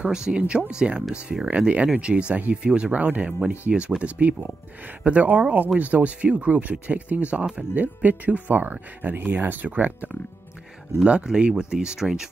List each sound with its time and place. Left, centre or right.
0.0 s speech: centre
11.0 s speech: centre